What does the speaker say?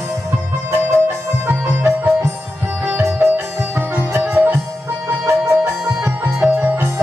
(no speech)